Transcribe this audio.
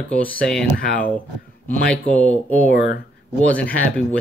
Saying how Michael Oher wasn't happy with